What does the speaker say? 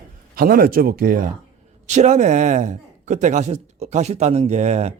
하나만 여쭤볼게요. 칠암에 그때 가셨다는 게.